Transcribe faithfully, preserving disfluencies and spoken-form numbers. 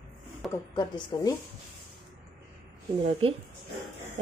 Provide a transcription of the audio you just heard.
ఒక కుక్కర్ తీసుకొని ఇందులోకి.